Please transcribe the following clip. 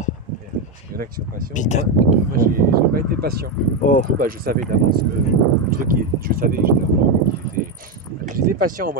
Il y en a qui sont patients. Putain. Moi, j'ai pas été patient. Oh. Du coup, bah, je savais d'avance que le truc, je savais, j'étais informé qu'il était. J'étais patient. Moi.